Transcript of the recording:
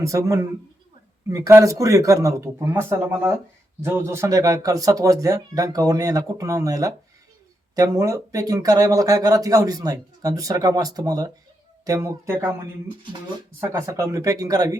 म्हण मी कालच कुरिअर करणार होतो, पण मसाला मला जवळजवळ संध्याकाळ काल 7 वाजल्या डंकावर न्यायला, कुठून आणायला. त्यामुळं पॅकिंग करायला मला काय करा ती गावलीच नाही, कारण दुसरं काम असतं मला. त्यामुळं त्या कामाने मुळं सकाळ सकाळ म्हणजे पॅकिंग करावी.